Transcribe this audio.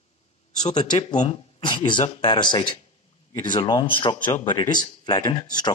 So the tapeworm is a parasite. It is a long structure, but it is flattened structure.